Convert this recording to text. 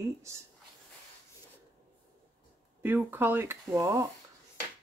Bucolic Walk.